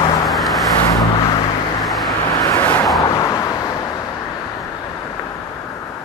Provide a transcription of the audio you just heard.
(no speech)